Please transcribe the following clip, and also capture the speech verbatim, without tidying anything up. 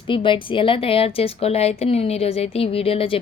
Bytes ఎలా తయారు చేసుకోవాలో అయితే నేను ఈరోజు అయితే ఈ వీడియోలో.